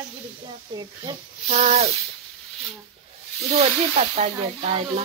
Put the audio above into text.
गिर गया पेड़ से। हाँ, रोज ही पत्ता गिरता है इतना।